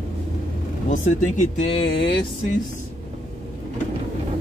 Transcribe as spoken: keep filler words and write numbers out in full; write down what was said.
Você tem que ter esses.